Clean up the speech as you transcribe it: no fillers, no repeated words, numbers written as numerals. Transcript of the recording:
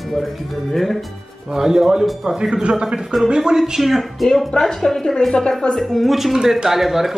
Agora aqui vermelho. Olha, olha, o Patrick do JP tá ficando bem bonitinho. Eu praticamente terminei, só quero fazer um último detalhe agora que eu